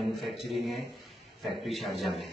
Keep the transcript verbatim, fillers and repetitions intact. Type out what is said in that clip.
Manufacturing है, factory Sharjah में है।